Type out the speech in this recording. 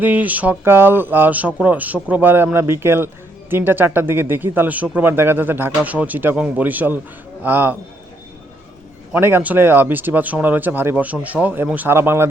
সকাল শুক্রবারে আমরা বিকেল 3টা 4টার দিকে দেখি, তাহলে শুক্রবার দেখা যাচ্ছে ঢাকা সহ চিটাগং, বরিশাল অনেক অঞ্চলে বৃষ্টিপাত সম্ভাবনা রয়েছে ভারী বর্ষণ সহ, এবং সারা বাংলাদেশ।